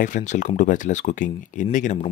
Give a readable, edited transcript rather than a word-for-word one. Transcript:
Hi friends, welcome to Bachelors Cooking. இன்றைக்கி நம்ம